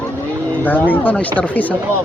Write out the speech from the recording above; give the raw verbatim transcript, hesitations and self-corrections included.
Ang daming ko, no, starfish oh.